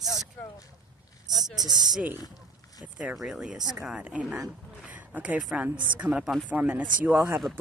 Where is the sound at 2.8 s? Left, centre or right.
Right.